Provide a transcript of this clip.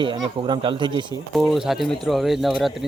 અને પ્રોગ્રામ ચાલુ થઈ જશે. તો સાથે મિત્રો, હવે નવરાત્રિ.